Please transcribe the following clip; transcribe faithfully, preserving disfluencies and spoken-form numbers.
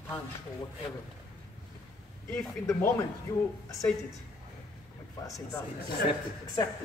Punch or whatever. If in the moment you accept it, como é que fala? Aceitar? Accept it. Accept.